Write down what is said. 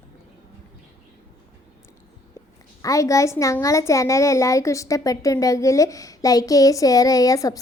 Hi guys, ഞങ്ങളെ channel എല്ലാവർക്കും ഇഷ്ടപ്പെട്ടിട്ടുണ്ടെങ്കിൽ ലൈക്ക് ചെയ്യുക, ഷെയർ ചെയ്യുക, സബ്സ്ക്രൈബ്.